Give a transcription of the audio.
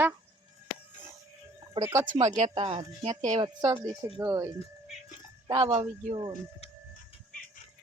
આપણે કચ્છમાં ગયા હતા, ત્યાંથી આવ્યા, શરદી થઈ ગઈ, તાવ આવી ગયો.